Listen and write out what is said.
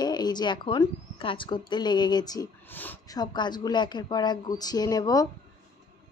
এই যে এখন কাজ করতে লেগে গেছি। সব কাজগুলো একের পর এক গুছিয়ে নেব।